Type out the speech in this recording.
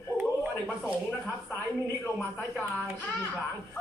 ตู้อเนกประสงค์นะครับไซส์มินิลงมาไซส์กลางอีกหนึ่งหลัง